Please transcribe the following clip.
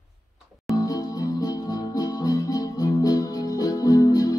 (no speech)